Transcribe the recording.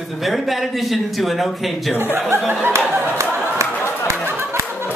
It's a very bad addition to an okay joke. That was all it was.